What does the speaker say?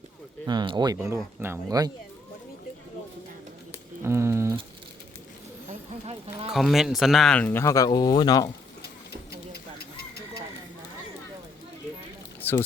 โอ้ย เบิ่งดู หน้ามึงเอ้ย คอมเมนต์สนั่น เฮาก็ โอ้ยเนาะ สู้